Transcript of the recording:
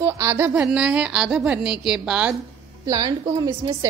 तो आधा भरना है। आधा भरने के बाद प्लांट को हम इसमें सेट।